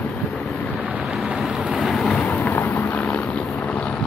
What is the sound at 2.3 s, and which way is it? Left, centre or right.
Boat, left.